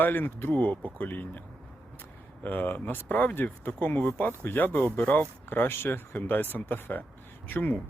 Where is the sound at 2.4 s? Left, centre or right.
Left.